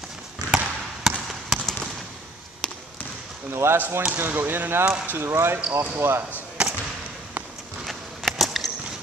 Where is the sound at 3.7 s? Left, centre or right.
Right.